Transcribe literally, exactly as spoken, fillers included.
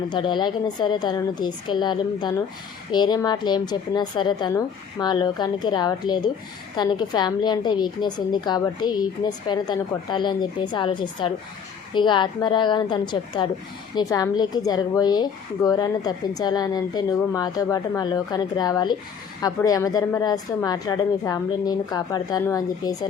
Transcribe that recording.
ఎలాగైనా సరే తనను తీసుకెళ్ళాలి. తను వేరే మాటలు ఏం చెప్పినా సరే తను మా లోకానికి రావట్లేదు. తనకి ఫ్యామిలీ అంటే వీక్నెస్ ఉంది కాబట్టి వీక్నెస్ పైన తను కొట్టాలి అని చెప్పేసి ఆలోచిస్తాడు. ఇక ఆత్మరాగాన్ని తను చెప్తాడు, నీ ఫ్యామిలీకి జరగబోయే ఘోరాన్ని తప్పించాలని అంటే నువ్వు మాతో పాటు మా లోకానికి రావాలి. అప్పుడు యమధర్మరాజుతో మాట్లాడి మీ ఫ్యామిలీని నేను కాపాడుతాను అని చెప్పేసి.